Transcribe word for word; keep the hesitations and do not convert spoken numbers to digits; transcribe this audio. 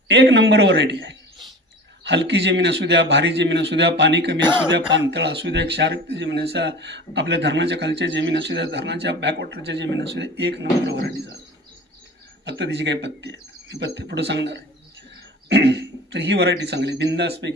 एक number variety आहे. हलकी जमीन असू द्या, भारी जमीन असू द्या, पाणी कमी असू द्या, पाणथळ असू द्या, क्षारयुक्त जमीन असू द्या, आपल्या धरणाच्या खालच्या जमीन असू द्या, धरणाच्या बॅकवॉटरच्या जमीन असू द्या, एक नंबर व्हरायटी झाली. फक्त तिची काही पत्ती आहेत, मी पत्ते पुढं सांगणार आहे. तर ही व्हरायटी चांगली, बिंदासपैकी.